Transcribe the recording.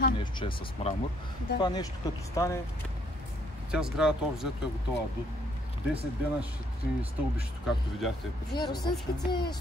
Нещо, че е с мрамор. Да. Това нещо като стане, тя сградата общо взето е готова. До 10 дена ще ти стълбището, както видяхте, е почти Вие русенските.